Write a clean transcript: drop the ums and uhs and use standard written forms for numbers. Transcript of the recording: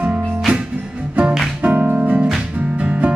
(no speech)